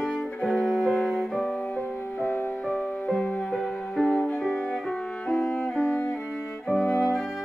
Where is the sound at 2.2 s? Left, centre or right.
Left.